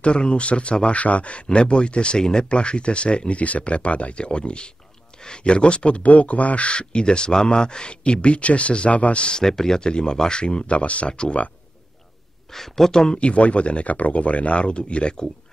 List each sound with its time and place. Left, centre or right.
0.0 s speech: left
2.1 s speech: left
2.5 s speech: left
6.0 s speech: left
9.3 s speech: centre
9.8 s speech: left
10.7 s speech: left
11.1 s speech: left
12.5 s speech: centre
12.9 s speech: left
13.2 s speech: left
13.8 s speech: left